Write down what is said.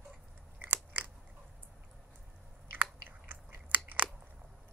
(no speech)